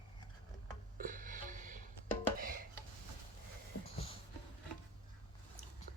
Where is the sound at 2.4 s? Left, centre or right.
Right.